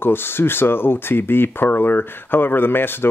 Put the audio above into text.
Susa OTB parlor. However, the